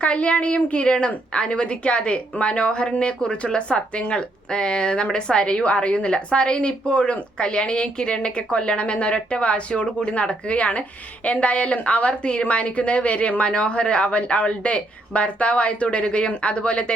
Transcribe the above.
കല്യാണിയും കിരണും അനുവദിക്കാതെ മനോഹറിനെ കുറിച്ചുള്ള സത്യങ്ങൾ നമ്മുടെ സരയു അറിയുന്നില്ല. സരയുന് ഇപ്പോഴും കല്യാണിയെയും കിരണിനൊക്കെ കൊല്ലണമെന്നൊരൊറ്റ വാശിയോട് കൂടി നടക്കുകയാണ്. എന്തായാലും അവർ തീരുമാനിക്കുന്നത് വരെ മനോഹർ അവളുടെ ഭർത്താവായി തുടരുകയും അതുപോലെ.